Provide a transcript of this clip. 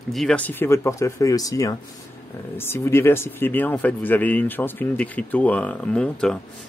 Diversifiez votre portefeuille aussi, hein. Si vous diversifiez bien, en fait, vous avez une chance qu'une des cryptos monte.